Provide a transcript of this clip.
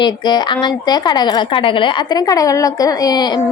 അങ്ങനത്തെ കടകൾ അത്തരം കടകളിലൊക്കെ.